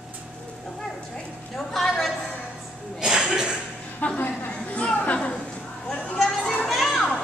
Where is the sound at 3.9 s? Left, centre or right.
Left.